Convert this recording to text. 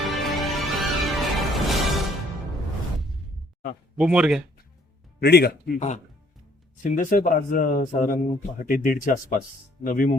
बुमवर घ्या. रेडी का? हा. शिंदे साहेब, आज साधारण पहाटे 1:30च्या आसपास नवी मुंबई.